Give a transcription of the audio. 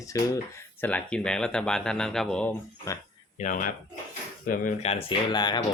ซื้อสลากกินแบ่งรัฐบาลเท่านั้นครับผมมาพี่น้องครับ เพื่อไม่เป็นการเสียเวลาครับผม